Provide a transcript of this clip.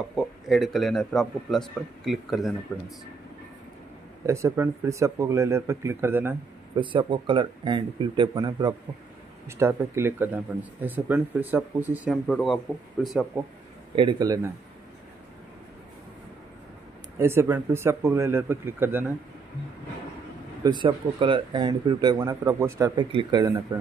आपको ऐड कर लेना है। फिर आपको प्लस पर क्लिक कर देना है फ्रेंड्स। ऐसे फ्रेंड्स फिर से आपको अगले लेयर पर क्लिक कर देना है। फिर से आपको colour and fill tap करना है। फिर आपको स्टार पर क्लिक कर देना है फ्रेंड्स। ऐसे फ्रेंड्स फिर से आपको उसी सेम फोटो को आपको फिर से आपको ऐड कर लेना है। ऐसे फ्रेंड्स फिर से आपको अगले लेयर पर क्लिक कर देना है। फिर से आपको colour and fill tap करना है। फिर आपको स्टार पर क्लिक कर देना है फ्रेंड्स।